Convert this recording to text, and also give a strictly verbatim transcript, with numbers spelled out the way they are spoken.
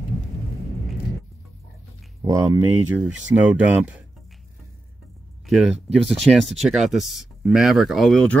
Wow, major snow dump. Get a, give us a chance to check out this Maverick all-wheel drive.